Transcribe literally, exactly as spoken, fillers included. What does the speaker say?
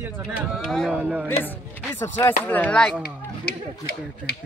Please, please subscribe and like.